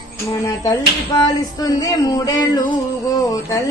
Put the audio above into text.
మన తల్లి పాలిస్తుంది మూడేళ్ళు గో తల్లి.